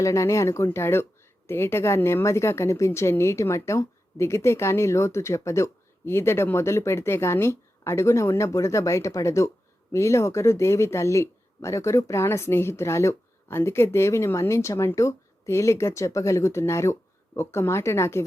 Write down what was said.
అనుకుంటాడు. తేటగా నెమ్మదిగా కనిపించే నీటి మట్టం దిగితే కాని లోతు చెప్పదు. ఈదడం మొదలు పెడితే గాని అడుగున ఉన్న బురద బయటపడదు. మీలో ఒకరు దేవి తల్లి, మరొకరు ప్రాణ స్నేహితురాలు. అందుకే దేవిని మన్నించమంటూ తేలిగ్గా చెప్పగలుగుతున్నారు. ఒక్క మాట నాకు.